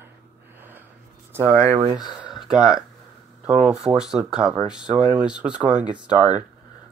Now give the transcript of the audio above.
So anyways, got total of 4 slip covers. So anyways, let's go ahead and get started.